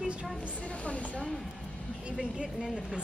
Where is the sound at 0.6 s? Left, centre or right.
Left.